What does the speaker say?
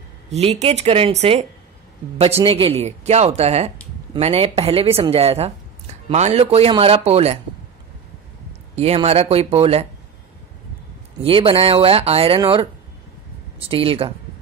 Leakage current से बचने के लिए क्या होता है, मैंने पहले भी समझाया था। मान लो कोई हमारा पोल है, ये हमारा कोई पोल है, ये बनाया हुआ है आयरन और स्टील का।